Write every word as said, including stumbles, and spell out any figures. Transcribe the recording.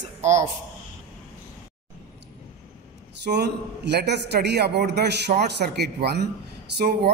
Off. So let us study about the short circuit one. So what